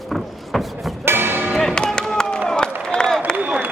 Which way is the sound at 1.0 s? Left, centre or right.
Right.